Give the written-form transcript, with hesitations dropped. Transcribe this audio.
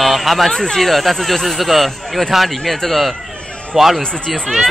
还蛮刺激的，但是就是这个，因为它里面这个滑轮是金属的。